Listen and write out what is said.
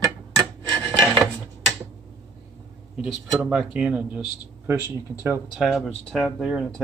And you just put them back in and just push it. You can tell the tab, there's a tab there and a